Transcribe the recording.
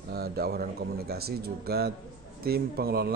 Dakwah dan Komunikasi, juga tim pengelola.